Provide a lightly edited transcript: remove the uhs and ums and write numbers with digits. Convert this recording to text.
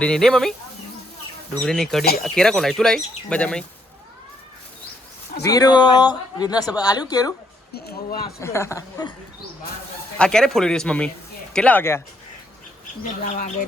નહીં મમ્મી, ડુંગળીની કઢી. આ કેરા કોણ લાવી? તું લાવી બધા? વીરો, વીરના સભા આલ્યું કેરું. આ ક્યારે ફોલી રહીશ મમ્મી? કેટલા વાગ્યા? જેટલા વાગે.